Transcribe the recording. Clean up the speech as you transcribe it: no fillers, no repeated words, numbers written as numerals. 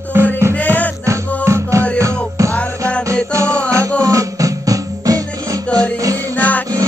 તોડીને દગો કર્યો, પારકાને તો આગો જિંદગી કરી નાખી.